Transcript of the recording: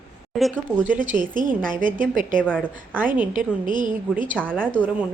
పూజలు చేసి నైవేద్యం పెట్టేవాడు. ఆయన ఇంటి నుండి ఈ గుడి చాలా దూరం.